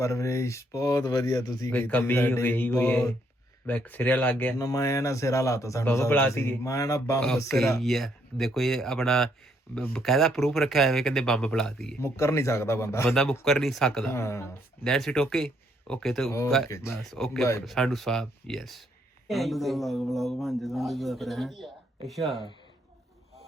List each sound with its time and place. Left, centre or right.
0.0 s speech: centre